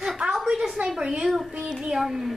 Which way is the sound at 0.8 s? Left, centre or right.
Right.